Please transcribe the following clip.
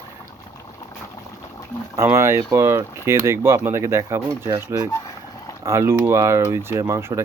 আমরা এরপর খেয়ে দেখবো, আপনাদেরকে দেখাবো যে আসলে আলু আর ওই যে মাংসটা।